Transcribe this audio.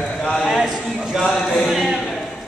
Got it. Got it, baby.